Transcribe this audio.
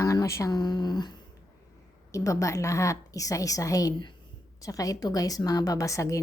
Kailangan mo siyang ibaba lahat, isa-isahin. Tsaka ito guys, mga babasagin.